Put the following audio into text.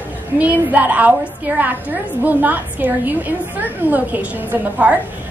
Means that our scare actors will not scare you in certain locations in the park.